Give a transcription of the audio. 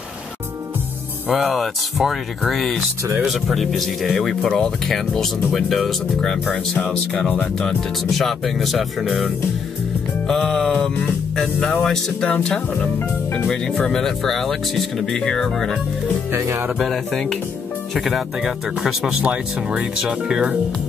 Well, it's 40 degrees. Today was a pretty busy day. We put all the candles in the windows at the grandparents' house, got all that done, did some shopping this afternoon. And now I sit downtown. I've been waiting for a minute for Alex. He's going to be here. We're going to hang out a bit, I think. Check it out. They got their Christmas lights and wreaths up here.